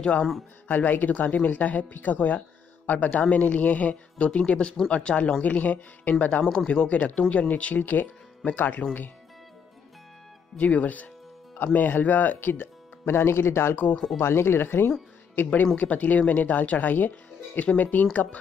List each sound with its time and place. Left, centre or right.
0.7 s speech: left
6.4 s speech: centre
6.7 s speech: left
10.6 s speech: left
11.5 s speech: left
14.2 s speech: left
15.3 s speech: left
17.1 s speech: left